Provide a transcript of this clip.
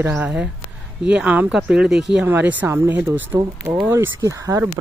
रहा है। ये आम का पेड़ देखिए हमारे सामने है दोस्तों, और इसके हर।